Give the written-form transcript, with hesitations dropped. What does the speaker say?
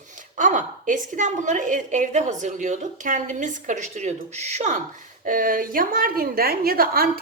Ama eskiden bunları evde hazırlıyorduk. Kendimiz karıştırıyorduk. Şu an ya Mardin'den ya da Antep.